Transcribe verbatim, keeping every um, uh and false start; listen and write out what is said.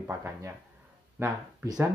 Pakannya. Nah, bisa.